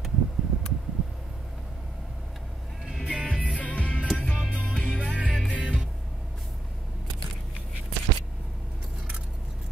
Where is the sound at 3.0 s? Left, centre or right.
Centre.